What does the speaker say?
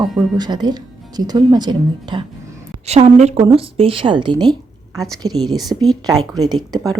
অপূর্ব স্বাদের চিতল মাছের মুইঠা। সামনের কোনো স্পেশাল দিনে আজকের এই রেসিপি ট্রাই করে দেখতে পারো।